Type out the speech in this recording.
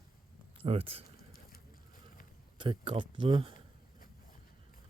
Evet. Tek katlı.